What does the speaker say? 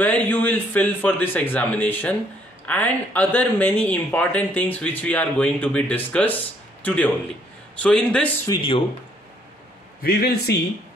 Where you will fill for this examination and other many important things which we are going to be discuss today only. So in this video, we will see.